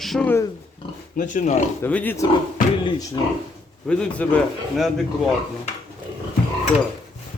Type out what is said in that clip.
Що ви починаєте? Ведіть себе прилично, ведуть себе неадекватно. Так.